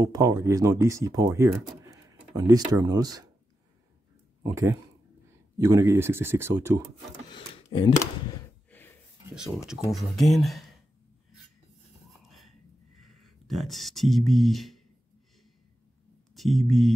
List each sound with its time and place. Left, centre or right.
0.0 s speech: centre
4.4 s speech: centre
7.2 s speech: centre
8.6 s a sound: centre
9.3 s speech: centre
12.1 s whispering: centre
13.0 s speech: centre
16.3 s speech: centre